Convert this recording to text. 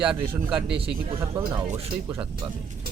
যার ration card নেই সে কি প্রসাদ পাবে না? অবশ্যই প্রসাদ পাবে।